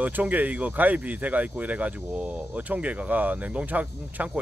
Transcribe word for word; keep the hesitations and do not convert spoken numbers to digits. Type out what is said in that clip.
어촌계 이거 가입이 돼가 있고 이래가지고 어촌계가 냉동 창고.